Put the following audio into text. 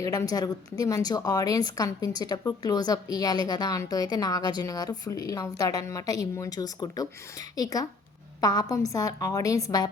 ఇవ్వడం జరుగుతుంది. మంచిగా ఆడియన్స్ కనిపించేటప్పుడు క్లోజప్ ఇవ్వాలి కదా అంటూ అయితే నాగార్జున గారు ఫుల్ నవ్వుతాడనమాట ఇమ్ముని చూసుకుంటూ. ఇక పాపం సార్ ఆడియన్స్.